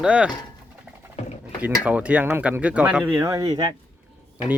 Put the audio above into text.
เด้อ กินข้าวเที่ยงนำกันคือเก่าครับ มันพี่น้อยพี่แท็ก มื้อนี